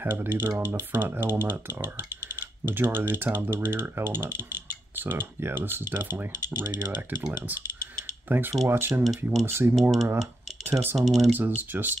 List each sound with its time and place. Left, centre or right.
0.0 s speech: right
8.3 s speech: right
9.0 s speech: centre
9.5 s speech: right
9.8 s speech: centre
11.3 s speech: right